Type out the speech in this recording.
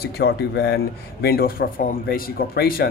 Security when Windows perform basic operation.